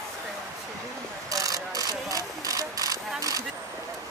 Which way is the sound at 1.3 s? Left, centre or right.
Right.